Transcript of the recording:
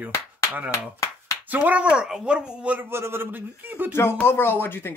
I know. So whatever, what. So overall, what do you think?